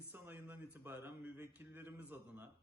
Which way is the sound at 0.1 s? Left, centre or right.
Centre.